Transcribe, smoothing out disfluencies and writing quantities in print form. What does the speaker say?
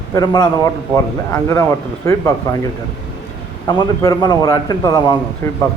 பெரும்பாலும் அந்த ஹோட்டல் போகிறதில்ல. அங்கே தான் ஒருத்தர் ஸ்வீட் பாக்ஸ் வாங்கியிருக்காரு. நம்ம வந்து பெரும்பாலும் ஒரு அர்ஜென்ட்டாக தான் வாங்குவோம் ஸ்வீட் பாக்ஸ்.